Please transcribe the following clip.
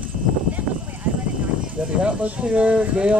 Debbie Hatlett's here. Gail.